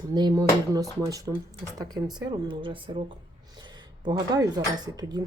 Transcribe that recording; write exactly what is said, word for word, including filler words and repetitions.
Неймовірно смачно. З таким сиром, ну, вже сирок. Погадаю зараз і тоді.